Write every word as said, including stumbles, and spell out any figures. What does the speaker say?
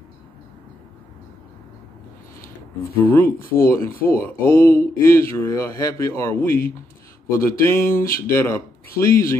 Baruch four and four. O Israel, happy are we, for the things that are pleasing.